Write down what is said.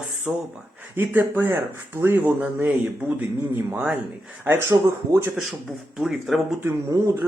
Особа. І тепер впливу на неї буде мінімальний. А якщо ви хочете, щоб був вплив, треба бути мудрим.